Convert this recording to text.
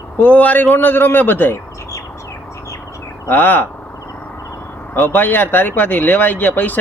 100 વાળી રોન જ રમે બધાય. હા, હવે ભાઈ યાર, તારી પાસેથી લેવાઈ ગયા પૈસા.